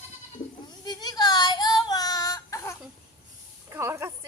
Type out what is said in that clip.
দিদি কয় ও মা। খাবার খাচ্ছে।